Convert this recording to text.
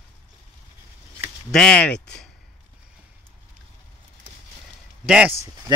9, 10.